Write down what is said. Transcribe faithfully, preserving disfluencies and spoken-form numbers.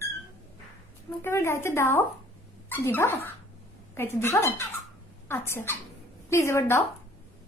আমাকে এবার গাইতে দাও। দিবা? গাইতে দিবা? আচ্ছা, প্লিজ এবার দাও।